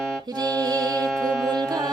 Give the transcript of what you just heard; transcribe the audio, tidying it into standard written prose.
রে কোমল।